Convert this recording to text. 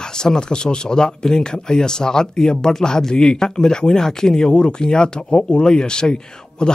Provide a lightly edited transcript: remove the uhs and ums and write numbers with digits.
Sanadka soo socda. Blinken ayaa saacad iyo badh la hadlayey madaxweynaha Kenya Uhuru Kenyatta oo uu la yeeshay.